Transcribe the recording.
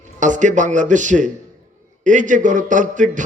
আজকে বাংলাদেশে এই যে গণতান্ত্রিক।